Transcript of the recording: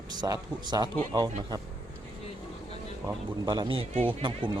สาธุสาธุเอานะครับ ขอบุญบารมีปู่น้ำคุ้ม